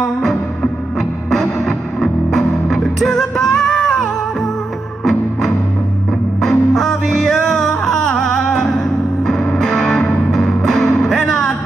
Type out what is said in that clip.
To the bottom of your heart, and I.